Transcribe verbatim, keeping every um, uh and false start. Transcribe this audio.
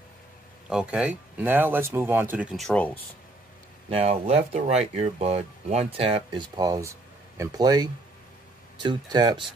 Okay, now let's move on to the controls. Now, left or right earbud, one tap is pause and play, two taps.